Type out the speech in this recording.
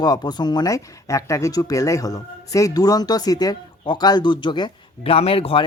অপ্রসঙ্গ নেই, একটা কিছু পেলেই হলো। সেই দুরন্ত শীতের অকাল দুর্যোগে গ্রামের ঘরে।